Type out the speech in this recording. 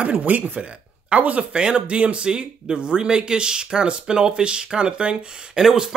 I've been waiting for that. I was a fan of DMC, the remake-ish, kind of spin-off-ish kind of thing, and it was